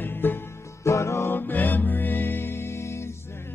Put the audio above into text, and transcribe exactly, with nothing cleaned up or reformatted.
But old memories.